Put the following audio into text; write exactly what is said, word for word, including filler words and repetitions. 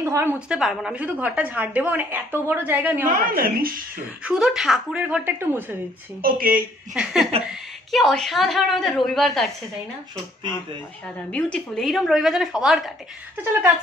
ঘর মুছতে পারবো না, আমি শুধু ঘরটা ঝাড় দেবো, মানে এত বড় জায়গা আমি না না নিশ্চয়ই, শুধু ঠাকুরের ঘরটা একটু মুছে দিচ্ছি। ওকে। কি অসাধারণ আমাদের রবিবার কাটছে, তাই না? সত্যিই তাই, অসাধারণ, বিউটিফুল। এইরকম রবিবার যেন সবার কাটে। তো চলো কাজ।